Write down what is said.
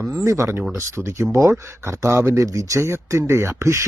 നന്ദി പറഞ്ഞുകൊണ്ട് സ്തുതിക്കുമ്പോൾ കർത്താവിന്റെ വിജയത്തിന്റെ അഭിഷേകം.